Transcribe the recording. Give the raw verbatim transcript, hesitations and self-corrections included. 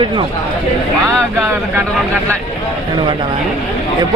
పెట్టినావు? గంట రెండు గంటల. రెండు గంటలా? ఎప్పుడు?